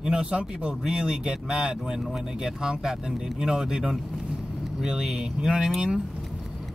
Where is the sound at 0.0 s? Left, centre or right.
Centre.